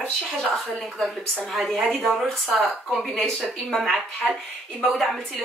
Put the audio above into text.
شي حاجة أخرى اللي نقدر نلبسها مع هذه. هذه ضروري خصها combination، اما مع كحل، اما وإذا عملتي.